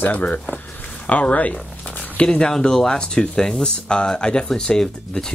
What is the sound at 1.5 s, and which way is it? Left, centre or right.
Zipper, left.